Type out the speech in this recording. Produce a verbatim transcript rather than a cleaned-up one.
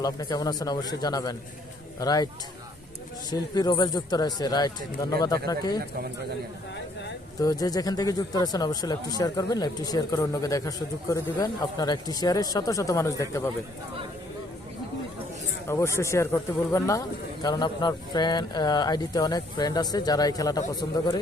আপনি কেমন আছেন অবশ্যই জানাবেন। রাইট, শিল্পী রোবেল যুক্ত রয়েছে, রাইট, ধন্যবাদ আপনাকে। তো যে যেখান থেকে যুক্ত রয়েছেন অবশ্যই লাইভটি শেয়ার করবেন, লাইভটি শেয়ার করে অন্যকে দেখার সুযোগ করে দিবেন। আপনার একটি শেয়ারে শত শত মানুষ দেখতে পাবে। অবশ্যই শেয়ার করতে ভুলবেন না, কারণ আপনার ফ্রেন্ড আইডিতে অনেক ফ্রেন্ড আছে যারা এই খেলাটা পছন্দ করে।